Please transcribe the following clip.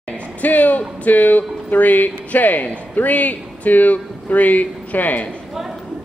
2, 2, 3, change. 3, 2, 3, change.